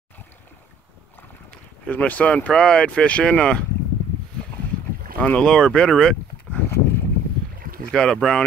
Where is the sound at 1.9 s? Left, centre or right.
Left.